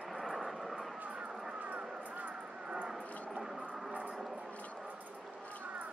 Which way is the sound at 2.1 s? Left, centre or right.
Right.